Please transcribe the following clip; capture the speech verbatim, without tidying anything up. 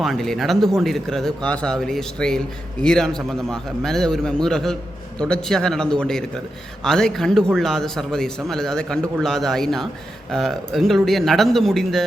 ஆண்டிலே நடந்து கொண்டிருக்கிறது. காசாவிலே, இஸ்ரேல், ஈரான் சம்பந்தமாக மனித உரிமை மீறல்கள் தொடர்ச்சியாக நடந்து கொண்டே இருக்கிறது. அதை கண்டுகொள்ளாத சர்வதேசம் அல்லது அதை கண்டுகொள்ளாத ஐநா அஹ், எங்களுடைய நடந்து முடிந்த.